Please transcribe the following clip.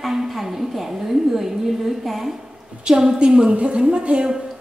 Anh thành những kẻ lưới người như lưới cá. Trong Tin mừng theo Thánh Mátthêu,